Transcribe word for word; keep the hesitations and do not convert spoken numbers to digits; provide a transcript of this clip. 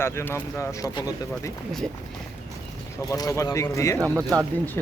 তার জন্য আমরা সফল হতে পারি সবার সবার দিক দিয়ে। আমরা চার দিন।